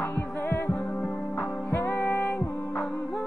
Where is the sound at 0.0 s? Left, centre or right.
Left.